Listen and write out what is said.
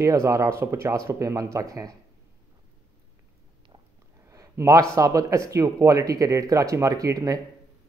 6,850 रुपये मन तक हैं। माश साबत SQ quality के रेट कराची मार्केट में।